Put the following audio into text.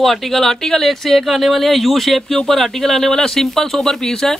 Article एक से एक आने वाले हैं, यू शेप के ऊपर आर्टिकल आने वाला है, simple sober piece है।